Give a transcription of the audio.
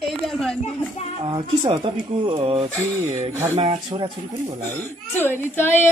के छ तपाईँको चाहिँ घरमा छोराछोरी पनि होला है? छोरी छ।